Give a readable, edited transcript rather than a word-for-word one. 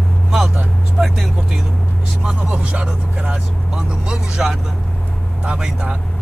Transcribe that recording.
Malta, espero que tenham curtido. Isto manda uma bujarda do caralho. Manda uma bujarda. Tá bem, tá.